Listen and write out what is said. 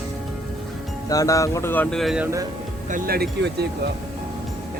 ദാണ്ട അങ്ങോട്ട് കണ്ടു കഴിഞ്ഞാണ്ട് കല്ലടുക്കി വെച്ചേക്കുക.